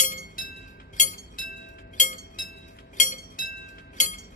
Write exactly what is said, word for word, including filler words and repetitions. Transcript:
(no speech)